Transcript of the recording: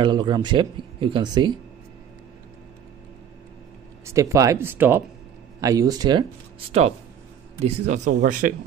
Parallelogram shape, you can see. Step 5, stop. I used here stop. This is also